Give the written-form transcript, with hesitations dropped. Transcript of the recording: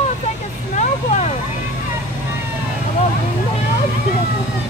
It's like a snow globe. A little greenhouse.